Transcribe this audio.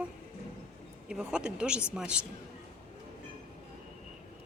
І виходить дуже смачно.